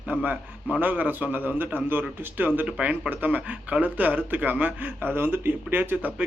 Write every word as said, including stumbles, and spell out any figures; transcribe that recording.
நம்ம மனோகரன் சொன்னதை வந்துட்டு அந்த ஒரு ட்விஸ்ட்டை வந்துட்டு பயன்படுத்தாமல், கழுத்தை அறுத்துக்காமல் அதை வந்துட்டு எப்படியாச்சும் தப்பி.